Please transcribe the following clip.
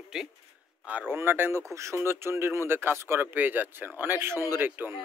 আর ওড়নাটা কিন্তু খুব সুন্দর চুন্ডির মধ্যে কাজ করা পেয়ে যাচ্ছেন, অনেক সুন্দর একটি ওড়না।